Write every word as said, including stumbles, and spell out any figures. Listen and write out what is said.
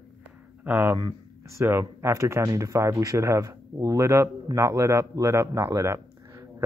Um, so after counting to five, we should have lit up, not lit up, lit up, not lit up.